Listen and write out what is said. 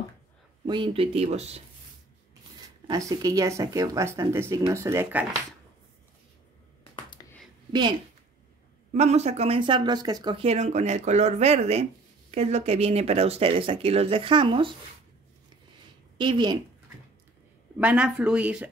Muy intuitivos. Así que ya saqué bastantes signos zodiacales. Bien, vamos a comenzar los que escogieron con el color verde, que es lo que viene para ustedes. Aquí los dejamos. Y bien, van a fluir.